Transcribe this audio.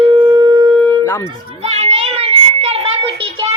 लांब. गाणे म्हणत कडबाकुटीच्या.